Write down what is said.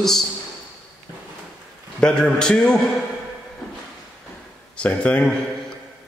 Bedroom 2, same thing.